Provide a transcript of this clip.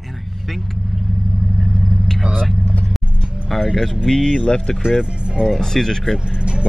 And I think, give me a second. All right, guys, we left the crib, or Caesar's crib.